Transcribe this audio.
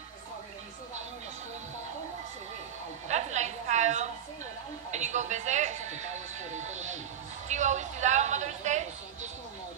That's nice, Kyle. And you go visit? Do you always do that on Mother's Day?